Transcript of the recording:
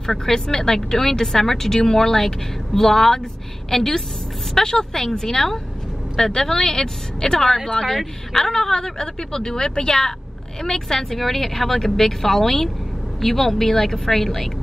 For Christmas, like during December, to do more like vlogs and do special things, you know? But definitely it's hard vlogging. Hard. I don't know how other people do it, but yeah, it makes sense. If you already have like a big following, you won't be like afraid like.